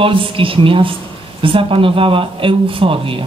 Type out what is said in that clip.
Polskich miast zapanowała euforia.